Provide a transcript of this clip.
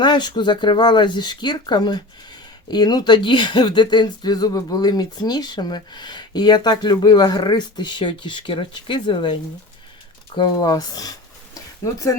Дунаєшку закривала зі шкірками. І ну тоді в дитинстві зуби були міцнішими. І я так любила гризти ще ті шкірочки зелені. Клас. Ну, це